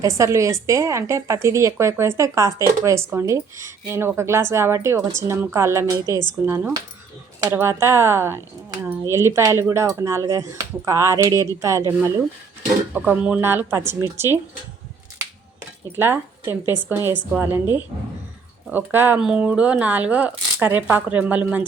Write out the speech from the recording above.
పెసర్లు వేస్తే అంటే ప్రతిదీ ఎక్కువ ఎక్కువ వేస్తే కాస్త ఎక్కువ వేసుకోండి. నేను ఒక గ్లాస్ కాబట్టి ఒక చిన్న ముక్క అల్లం అయితే వేసుకున్నాను. తర్వాత ఎల్లిపాయలు కూడా ఒక 6-7 ఎల్లిపాయల రెమ్మలు, ఒక 3-4 పచ్చిమిర్చి ఇట్లా తెంపేసుకొని వేసుకోవాలండి. ఒక 3-4 కరివేపాకు రెమ్మలు మంచి.